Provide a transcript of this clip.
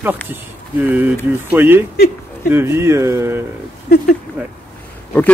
Partie du foyer de vie. Ouais. Ok.